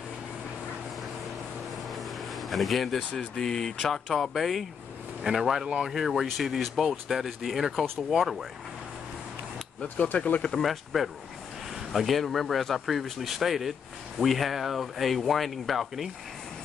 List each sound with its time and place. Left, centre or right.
1.9 s vehicle: centre
3.2 s speech: centre
10.1 s speech: left
10.6 s speech: centre